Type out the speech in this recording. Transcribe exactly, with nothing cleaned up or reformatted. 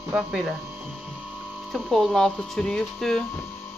Bax belə. Bütün polun altı çürüyübdür.